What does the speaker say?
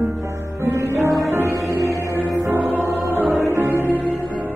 We are here for you.